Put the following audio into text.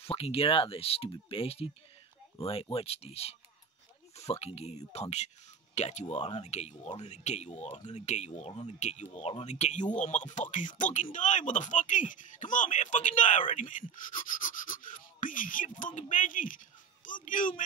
Fucking get out of there, stupid bastard. Right, watch this. Fucking get you punks. Got you all. I'm gonna get you all. I'm gonna get you all. I'm gonna get you all. I'm gonna get you all. I'm gonna get you all, motherfuckers. Fucking die, motherfuckers. Come on, man. Fucking die already, man. Piece of shit, fucking bastards. Fuck you, man.